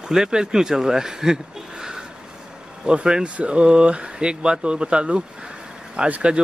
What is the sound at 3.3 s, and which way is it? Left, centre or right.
Speech, right.